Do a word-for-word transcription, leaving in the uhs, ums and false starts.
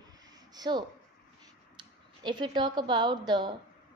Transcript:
So if we talk about the